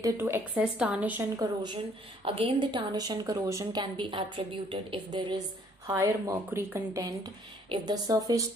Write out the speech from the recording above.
To excess tarnish and corrosion. Again, the tarnish and corrosion can be attributed if there is higher mercury content, if the surface